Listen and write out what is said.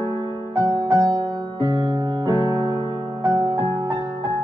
(no speech)